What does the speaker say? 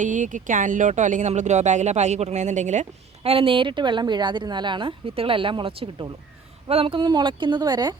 ഈ ക്യാനിലോട്ടോ അല്ലെങ്കിൽ നമ്മൾ ഗ്രോ ബാഗിലോ പാകി കൊടുക്കണമെന്നുണ്ടെങ്കിൽ അങ്ങനെ നേരിട്ട് വെള്ളം വീഴാതിരുന്നാലാണ് വിത്തുകളെല്ലാം മുളച്ച് കിട്ടുള്ളൂ. അപ്പോൾ നമുക്കൊന്ന് മുളയ്ക്കുന്നത് വരെ